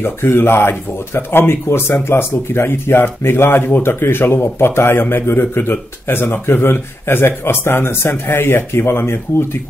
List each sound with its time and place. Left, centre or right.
0.0 s speech: left